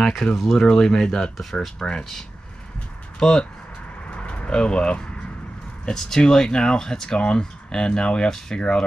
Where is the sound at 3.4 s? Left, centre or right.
Left.